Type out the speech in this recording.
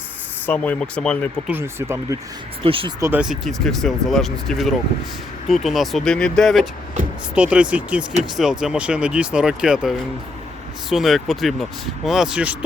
Самої максимальної потужності там йдуть 106-110 кінських сил, в залежності від року. Тут у нас 1,9, 130 кінських сил. Ця машина дійсно ракета, він суне як потрібно. У нас ще.